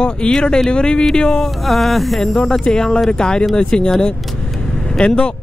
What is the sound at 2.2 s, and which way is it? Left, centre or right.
Speech, centre.